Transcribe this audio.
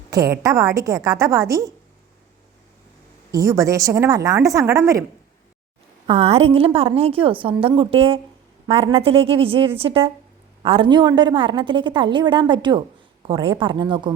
കേട്ട പാടി കേൾക്കാത്ത പാതി. ഈ ഉപദേശകന് വല്ലാണ്ട് സങ്കടം വരും. ആരെങ്കിലും പറഞ്ഞേക്കോ സ്വന്തം കുട്ടിയെ മരണത്തിലേക്ക് വിചാരിച്ചിട്ട് അറിഞ്ഞുകൊണ്ടൊരു മരണത്തിലേക്ക് തള്ളിവിടാൻ പറ്റുമോ? കുറേ പറഞ്ഞു നോക്കും.